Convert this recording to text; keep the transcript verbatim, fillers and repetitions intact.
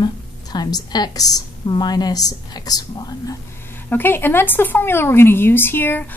Times x minus x one. Okay, and that's the formula we're going to use here.